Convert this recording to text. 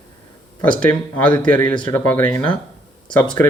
First time Aditya real எஸ்டேட்டை பார்க்குறீங்கன்னா subscribe.